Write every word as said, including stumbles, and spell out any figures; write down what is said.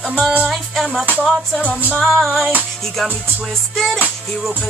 Of my life and my thoughts and my mind. He got me twisted. He wrote.